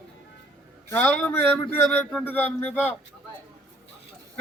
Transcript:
కారణం ఏమిటి అనేటువంటి దాని మీద.